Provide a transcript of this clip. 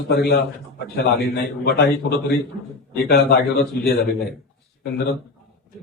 तुतारीला पक्षाला आलेली नाही. उबाठाही कुठंतरी एका जागेवरच विजय झालेला आहे. एकंदरच.